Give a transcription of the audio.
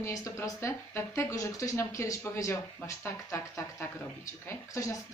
Nie jest to proste? Dlatego, że ktoś nam kiedyś powiedział, masz tak, tak, tak, tak robić, ok? Ktoś nas